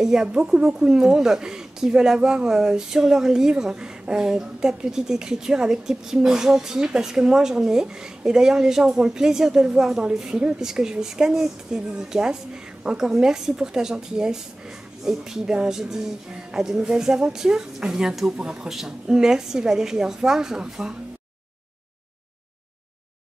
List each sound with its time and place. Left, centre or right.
0.0 s a woman's voice: centre